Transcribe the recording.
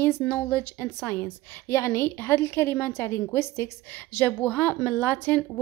Knowledge and science. يعني هذه الكلمة نتاع linguistics جابوها من Latin.